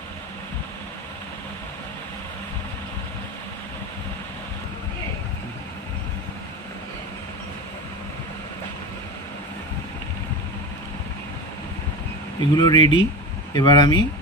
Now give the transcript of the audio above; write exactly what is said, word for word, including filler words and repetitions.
এগুলো রেডি। এবার আমি।